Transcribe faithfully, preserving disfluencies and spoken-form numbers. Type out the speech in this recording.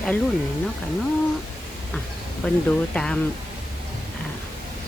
อรุณนี่เนาะค่ะเนาะ อ่ะเพิ่นดูตาม อ่า